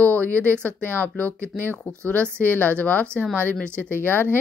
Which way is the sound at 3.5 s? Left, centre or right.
Left.